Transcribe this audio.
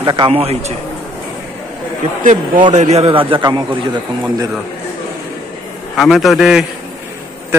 ଏଟା କାମ ହେଇଛେ। କେତେ ବଡ଼ ଏରିଆରେ ରାଜା କାମ କରିଛେ ଦେଖୁନ୍ ମନ୍ଦିରର। ଆମେ ତ ଏଠି।